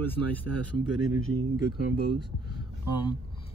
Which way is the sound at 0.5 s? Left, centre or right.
Right.